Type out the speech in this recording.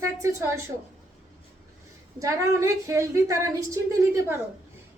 থাকছে 600। যারা অনেক হেলদি তারা নিশ্চিন্তে নিতে পারো।